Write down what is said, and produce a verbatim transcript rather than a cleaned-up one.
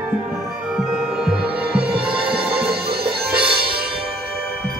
(no speech)